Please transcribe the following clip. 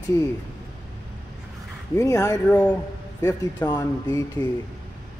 Unihydro 50 ton DT.